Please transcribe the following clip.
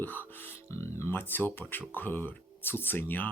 Мацьопочок, цуценят.